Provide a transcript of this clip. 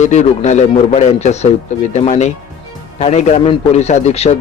रुग्णालय मुरबाड यांच्या संयुक्त विद्यमाने ठाणे ग्रामीण पोलीस अधीक्षक.